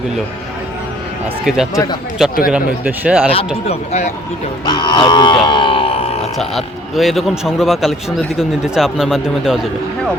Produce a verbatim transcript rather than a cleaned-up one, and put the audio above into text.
এগুলো আজকে যাচ্ছে চট্টগ্রামের উদ্দেশ্যে। আরেকটা, আর দুইটা। আচ্ছা, আর তো এরকম সংগ্রহ বা কালেকশন যদি কেউ নিতে চায়, আপনার মাধ্যমে দেওয়া যাবে? হ্যাঁ।